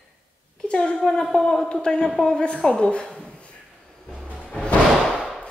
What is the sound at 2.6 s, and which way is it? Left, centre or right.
Speech, centre.